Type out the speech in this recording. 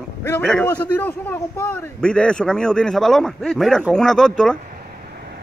Mira, mira cómo se tiró sola, compadre. ¿Viste eso? ¿Qué miedo tiene esa paloma? Mira, con una tórtola.